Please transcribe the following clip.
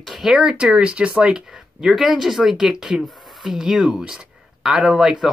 Characters just like, you're gonna just like get confused out of like the